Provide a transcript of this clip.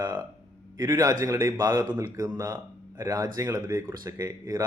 ഇരു രാജ്യങ്ങളുടെയും ഭാഗത്ത് നിൽക്കുന്ന രാജ്യങ്ങൾ എന്നിവയെക്കുറിച്ചൊക്കെ.